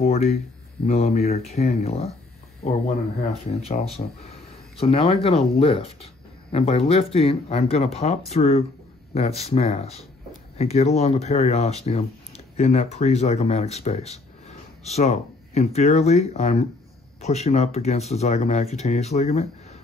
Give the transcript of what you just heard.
40 millimeter cannula, or 1.5 inch also. So now I'm going to lift, and by lifting, I'm going to pop through that SMAS and get along the periosteum in that prezygomatic space. So inferiorly, I'm pushing up against the zygomatic cutaneous ligament.